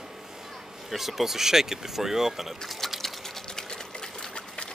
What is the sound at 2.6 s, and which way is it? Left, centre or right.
Speech, centre.